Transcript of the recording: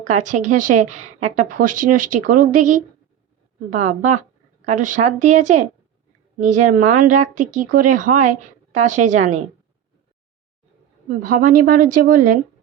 কাছে ঘেঁষে একটা ফষ্টি নষ্টি করুক দেখি। বাবা, কারো সাথ দিয়েছে? নিজের মান রাখতে কি করে হয় তা সে জানে। ভবানী বাড়ুজ্যে বললেন,